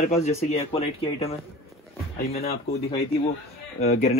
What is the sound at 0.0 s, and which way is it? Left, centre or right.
Speech, centre.